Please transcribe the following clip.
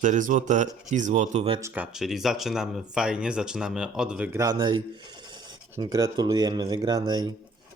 4 zł i złotóweczka, czyli zaczynamy fajnie, zaczynamy od wygranej. Gratulujemy wygranej.